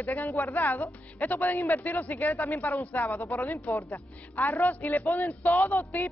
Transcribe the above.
Tengan guardado. Esto pueden invertirlo si quieren también para un sábado, pero no importa. Arroz y le ponen todo tipo.